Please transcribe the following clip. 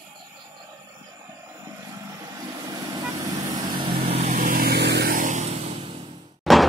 (no speech)